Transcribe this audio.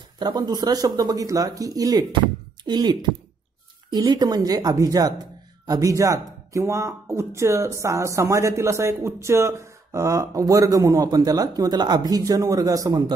तर आपण दुसरा शब्द बघितला की elite. Elite, elite म्हणजे अभिजात, अभिजात किंवा उच्च समाजातील असा एक उच्च वर्ग म्हणू आपण त्याला, किंवा त्याला अभिजन वर्ग असं म्हणतात.